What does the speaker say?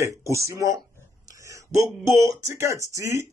Kò sí mọ́. Gbogbo ticket tí.